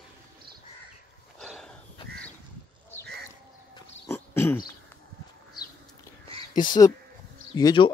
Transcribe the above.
ये जो